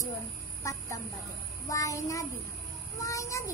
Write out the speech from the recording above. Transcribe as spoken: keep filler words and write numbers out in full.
June പത്തൊമ്പത് വായനാ ദിനം. വായനാ.